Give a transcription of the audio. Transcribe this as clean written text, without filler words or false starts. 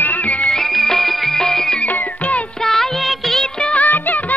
कैसा ये गीत आज।